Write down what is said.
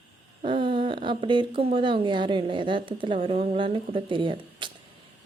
அப்படி இருக்கும்போது அவங்க யாரும் இல்லை, யதார்த்தத்தில் வருவாங்களான்னு கூட தெரியாது.